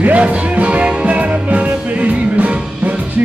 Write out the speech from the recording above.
Yes, you made a lot of money, baby, but you.